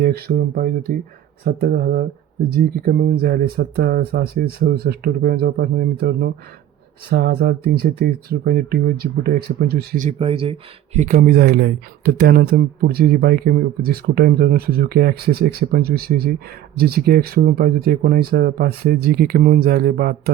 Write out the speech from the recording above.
Ex showroom price होती 77,000, जी की कमी होऊन झाले 70,667 रुपये. जवळपास म्हणजे मित्रांनो, 6,323 रुपयांनी TVS Jupiter 125 cc price आहे ही कमी झालेली आहे. तर त्यानंतर पुढची जी बाईक आहे, जी स्कूटर आहे मित्रांनो, Suzuki access 125 cc, जिची की ex showroom price होती 79,500, जी की कमी होऊन झाले 72.